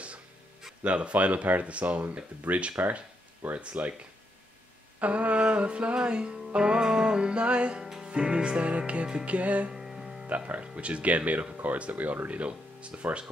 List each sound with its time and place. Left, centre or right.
0.8 s speech: right
5.0 s music: right
7.8 s music: centre; by 9.7 s right
9.7 s music: centre
10.2 s speech: right
10.6 s speech: right